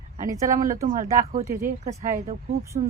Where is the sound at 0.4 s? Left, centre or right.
Right.